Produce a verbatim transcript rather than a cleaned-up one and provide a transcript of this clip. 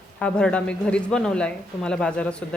हा भरडा मी घरीच बनवला आहे, तुम्हाला बाजारातसुद्धा.